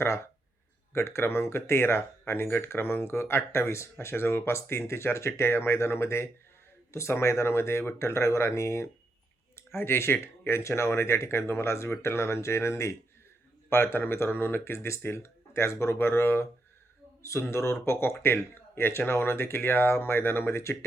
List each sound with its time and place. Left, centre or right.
0.9 s speech: left
9.6 s speech: left
13.7 s speech: left